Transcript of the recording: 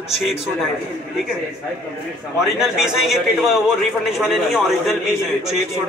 6 128, ठीक है, original piece है ये, किट वो रिफर्निश वाले नहीं है, ओरिजिनल पीस है। 6 128।